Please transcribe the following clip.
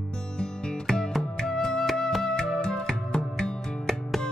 (no speech)